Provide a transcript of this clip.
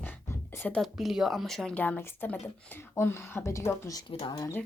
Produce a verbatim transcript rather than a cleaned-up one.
Sedat biliyor ama şu an gelmek istemedim. Onun haberi yokmuş gibi davranacak.